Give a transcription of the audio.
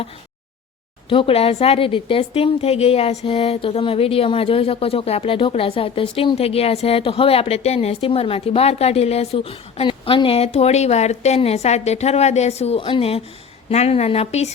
ઢોકળા સારી રીતે સ્ટીમ થઈ ગયા છે. તો તમે વિડીયોમાં જોઈ શકો છો કે આપણા ઢોકળા સાથે સ્ટીમ થઈ ગયા છે. તો હવે આપણે તેને સ્ટીમરમાંથી બહાર કાઢી લેશું અને થોડી વાર તેને સાથે ઠરવા દેશું અને નાના નાના પીસ.